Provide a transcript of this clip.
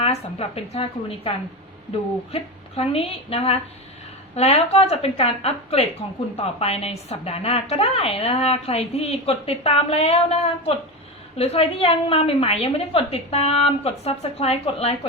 สำหรับเป็นค่าครูในการดูคลิปครั้งนี้นะคะ แล้วก็จะเป็นการอัปเกรดของคุณต่อไปในสัปดาห์หน้าก็ได้นะคะ ใครที่กดติดตามแล้วนะคะกดหรือใครที่ยังมาใหม่ๆ ยังไม่ได้กดติดตาม กด Subscribe กดไลค์กด